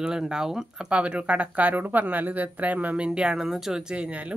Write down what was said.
ഉണ്ടാവും. അപ്പോൾ അവർ കടക്കാരോട് പറഞ്ഞാൽ ഇത് എത്ര mmന്റെ ആണെന്ന് ചോദിച്ചു കഴിഞ്ഞാലും.